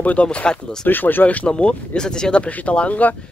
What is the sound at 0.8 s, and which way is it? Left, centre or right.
Speech, left.